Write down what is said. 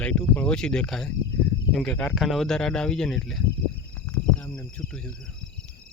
લાઇટું પણ ઓછી દેખાય, કેમ કે કારખાના વધારે આડા આવી જાય ને એટલે. આમને આમ છૂટું છૂટું.